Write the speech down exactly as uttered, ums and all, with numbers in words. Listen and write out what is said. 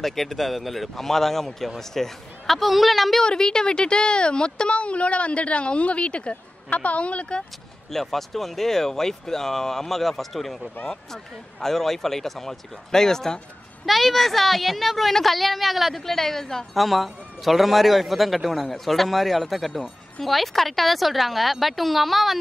கேட்டு தான் எதா இருந்தாலும் எடுப்போம். அம்மா தாங்க முக்கியம் ஃபஸ்ட்டு. அப்போ உங்களை நம்பி ஒரு வீட்டை விட்டுட்டு மொத்தமாக உங்களோட வந்துடுறாங்க உங்கள் வீட்டுக்கு. அப்போ அவங்களுக்கு? இல்லை, ஃபஸ்ட்டு வந்து ஒய்ஃப்க்கு, அம்மாவுக்கு தான் ஃபஸ்ட்டு உரிமை கொடுப்போம். ஓகே. அது ஒரு ஒய்ஃபை லைட்டாக சமாளிச்சிக்கலாம். டைவர்ஸ் தான். டைவர்ஸா? என்ன ப்ரோ, இன்னும் கல்யாணமே ஆகல, அதுக்குள்ளே டைவர்ஸா? ஆமாம், சொல்கிற மாதிரி ஒய்ஃபை தான் கட்டுவோம் நாங்கள், சொல்கிற மாதிரி ஆளை தான் கட்டுவோம். உங்கள் ஒய்ஃப் கரெக்டாக தான் சொல்கிறாங்க. பட் உங்கள் அம்மா வந்து.